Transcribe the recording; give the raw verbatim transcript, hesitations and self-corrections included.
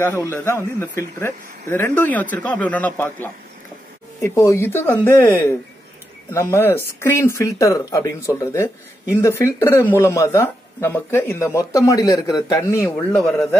உள்ளதுதான் வந்து இந்த ஃபில்டர். இது ரெண்டும் இங்க வச்சிருக்கோம். அப்படி ஒண்ணு பார்க்கலாம். இப்போ இது வந்து நம்ம ஸ்கிரீன் ஃபில்டர் அப்படின்னு சொல்றது. இந்த ஃபில்டர் மூலமா தான் நமக்கு இந்த மொத்த மாடியில இருக்கிற தண்ணி உள்ள வர்றத.